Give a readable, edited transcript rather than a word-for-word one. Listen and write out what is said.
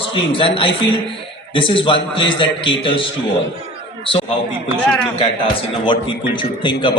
Streams, and I feel this is one place that caters to all. So how people should look at us, what people should think about.